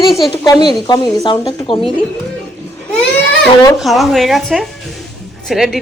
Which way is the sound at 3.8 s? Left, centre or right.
Centre.